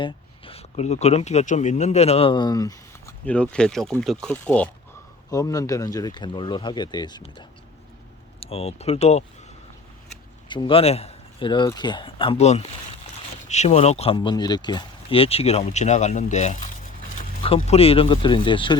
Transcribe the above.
그래도 거름기가 좀 있는 데는 이렇게 조금 더 컸고 없는 데는 저렇게 놀놀하게 되어 있습니다. 풀도 중간에 이렇게 한번 심어 놓고 한번 이렇게 예치기로 한번 지나갔는데 큰 풀이 이런 것들이 이제.